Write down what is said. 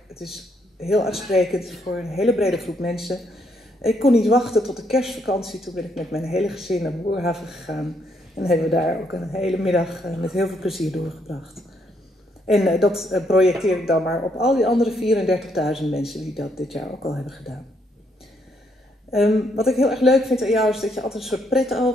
Het is heel aansprekend voor een hele brede groep mensen. Ik kon niet wachten tot de kerstvakantie. Toen ben ik met mijn hele gezin naar Boerhaave gegaan. En hebben we daar ook een hele middag met heel veel plezier doorgebracht. En dat projecteer ik dan maar op al die andere 34.000 mensen die dat dit jaar ook al hebben gedaan. Wat ik heel erg leuk vind aan jou is dat je altijd een soort pretoog